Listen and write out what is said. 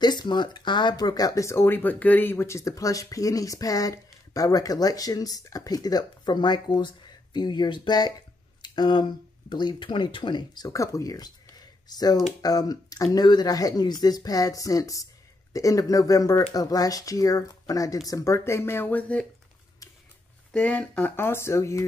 This month, I broke out this oldie but goodie, which is the Plush Peonies pad by Recollections. I picked it up from Michael's a few years back, I believe 2020, so a couple years. So I know that I hadn't used this pad since the end of November of last year when I did some birthday mail with it. Then I also